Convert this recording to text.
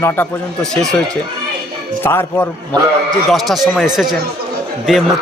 9টা পর্যন্ত শেষ হয়েছে। তারপর মহারাজ যে 10টার সময় এসেছেন, দিয়ে।